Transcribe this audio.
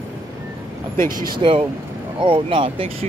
I think she's still, oh no, I think